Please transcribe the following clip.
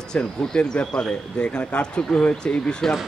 ভোটের ব্যাপারে যে এখানে কারচুপি হয়েছে এই বিষয়ে।